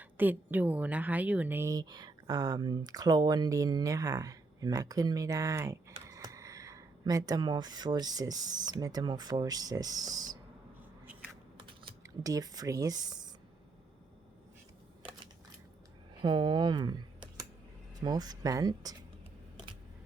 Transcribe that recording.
ติดอยู่นะคะ อยู่ในโคลนดินเนี่ยค่ะ เห็นไหมขึ้นไม่ได้ Metamorphosis Metamorphosis Deep freeze Home Movement.